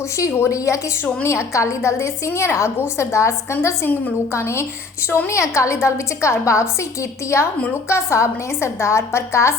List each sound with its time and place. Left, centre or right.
0.3 s a woman's voice: left